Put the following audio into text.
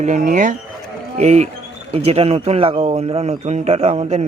নিয়ে এই যেটা নতুন লাগাবো বন্ধুরা, নতুনটা আমাদের।